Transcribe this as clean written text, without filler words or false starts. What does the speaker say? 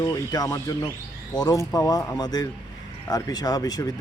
এটা আমার জন্য পরম পাওয়া। আমাদের আরপি সাহা বিশ্ববিদ্যালয়।